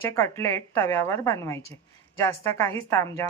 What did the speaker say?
Cutlet तव्यावर बनवायचे. जास्त काहीच तामझाम.